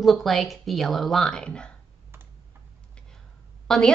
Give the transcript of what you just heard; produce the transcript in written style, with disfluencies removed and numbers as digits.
Look like the yellow line. On the